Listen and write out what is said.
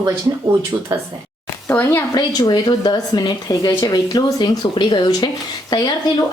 વજન ઓછું થશે. તો અહીં આપણે જોઈએ તો 10 મિનિટ થઈ ગઈ છે, weight loss ring સુકડી ગયું છે. તૈયાર થયેલું.